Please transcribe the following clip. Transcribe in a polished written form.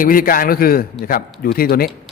วิธีการก็คือนี่ครับอยู่ที่ตัวนี้